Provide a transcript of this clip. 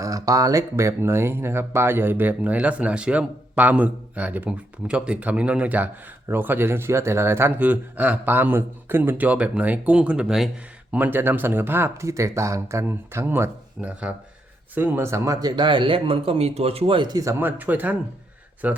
ปลาเล็กแบบไหนนะครับปลาใหญ่แบบไหนลักษณะเชื้อปลาหมึกเดี๋ยวผมชอบติดคำนี้เนื่องจากเราเข้าใจเรื่องเชื้อแต่หลายๆท่านคือปลาหมึกขึ้นบนจอแบบไหน กุ้งขึ้นแบบไหน มันจะนำเสนอภาพที่แตกต่างกันทั้งหมดนะครับ ซึ่งมันสามารถแยกได้และมันก็มีตัวช่วยที่สามารถช่วยท่าน สำหรับ